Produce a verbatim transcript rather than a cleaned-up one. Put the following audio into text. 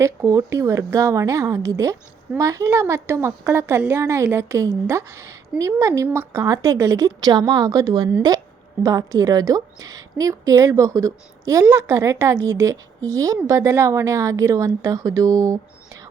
ಕೋಟಿ ವರ್ಗಾವಣೆ ಆಗಿದೆ. ಮಹಿಳಾ ಮತ್ತು ಮಕ್ಕಳ ಕಲ್ಯಾಣ ಇಲಾಖೆಯಿಂದ ನಿಮ್ಮ ನಿಮ್ಮ ಖಾತೆಗಳಿಗೆ ಜಮಾ ಆಗೋದು ಒಂದೇ ಬಾಕಿ ಇರೋದು. ನೀವು ಕೇಳಬಹುದು, ಎಲ್ಲ ಕರೆಕ್ಟಾಗಿದೆ, ಏನು ಬದಲಾವಣೆ ಆಗಿರುವಂತಹುದು?